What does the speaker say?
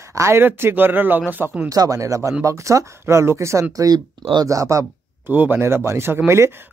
आएर चेक गरेर लग्न सक्नुहुन्छ भनेर भन्नुभएको छ। र लोकेसन चाहिँ झापा हो भनेर भनिसकेँ मैले।